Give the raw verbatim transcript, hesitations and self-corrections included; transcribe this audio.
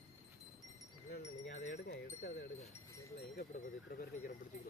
இல்லை இல்லை, நீங்கள் அதை எடுங்க, எடுக்காத எடுங்க. இல்லை, எங்கே போட போகுது? இத்தனை பேர் நிற்கிறோம், பிடிச்சிக்கலாம்.